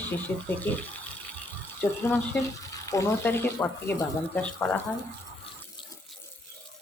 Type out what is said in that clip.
শেষের থেকে চৈত্র মাসের 15 তারিখের পর থেকে বাদাম চাষ করা হয়।